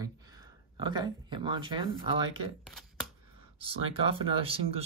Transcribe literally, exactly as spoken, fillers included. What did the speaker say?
Okay, Hitmonchan, I like it. Slank off another single.